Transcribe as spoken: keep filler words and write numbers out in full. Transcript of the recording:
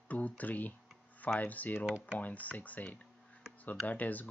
two three five zero point six eight. So that is